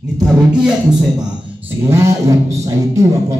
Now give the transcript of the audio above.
Nitarudia kusema silaha ya kusaidiwa kwa